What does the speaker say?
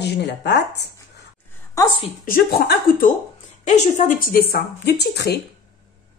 Badigeonner la pâte. Ensuite, je prends un couteau et je vais faire des petits dessins, des petits traits.